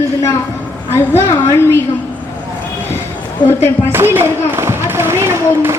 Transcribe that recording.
அதுதான் ஆன்மீகம். ஒருத்தன் பசியில் இருக்கான், பார்த்தோன்னே நம்ம ஒரு